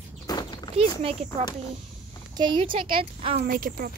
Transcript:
Please make it properly. Okay, you take it. I'll make it properly.